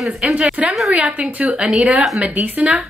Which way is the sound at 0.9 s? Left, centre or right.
Centre.